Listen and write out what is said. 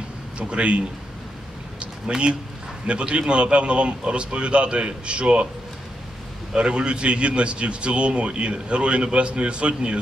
Україні. Мені не потрібно, напевно, вам розповідати, що Революція Гідності в цілому і Герої Небесної Сотні.